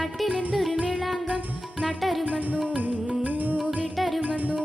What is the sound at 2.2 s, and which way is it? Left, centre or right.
Music, right.